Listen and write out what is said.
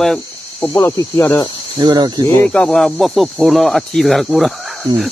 ပဘိလီၤခံခံဂၤဒီး, ကပှၤဘီၣ်သိၣ်ဖိနီၤအထံတဂၤတကူဒီး,